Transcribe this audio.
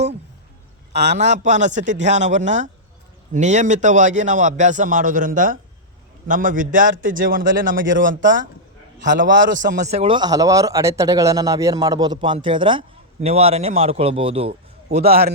ಆನಾಪಾನಸತಿ ಧ್ಯಾನವನ್ನು ನಿಯಮಿತವಾಗಿ ನಾವು ಅಭ್ಯಾಸ ಮಾಡೋದ್ರಿಂದ ನಮ್ಮ ವಿದ್ಯಾರ್ಥಿ ಜೀವನದಲ್ಲಿ ನಮಗಿರುವಂಥ ಹಲವಾರು ಸಮಸ್ಯೆಗಳು, ಹಲವಾರು ಅಡೆತಡೆಗಳನ್ನು ನಾವೇನು ಮಾಡ್ಬೋದಪ್ಪ ಅಂತ ಹೇಳಿದ್ರೆ ನಿವಾರಣೆ ಮಾಡ್ಕೊಳ್ಬೋದು. ಉದಾಹರಣೆ.